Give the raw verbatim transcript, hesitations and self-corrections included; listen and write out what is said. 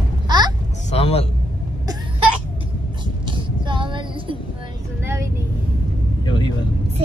हाँ? सांवल। सांवल सुना भी नहीं है। ये वही वाला।